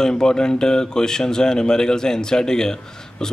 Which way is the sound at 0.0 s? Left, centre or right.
Centre.